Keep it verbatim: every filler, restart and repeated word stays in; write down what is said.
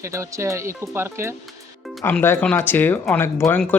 সেটা হচ্ছে ইকো পার্কে। আমরা এখন আছি অনেক ভয়ঙ্কর।